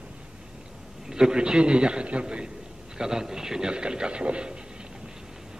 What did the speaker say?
В заключение я хотел бы сказать еще несколько слов.